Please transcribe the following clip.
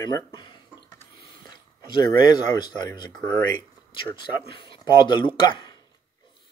Jose Reyes, I always thought he was a great shortstop. Paul DeLuca.